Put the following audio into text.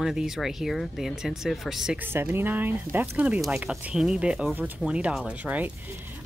One of these right here, the intensive for $6.79. That's going to be like a teeny bit over $20, right?